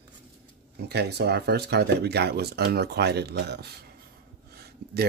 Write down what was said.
Okay, so our first card that we got was Unrequited Love. There